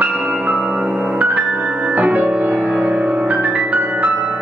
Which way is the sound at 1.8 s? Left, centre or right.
Right.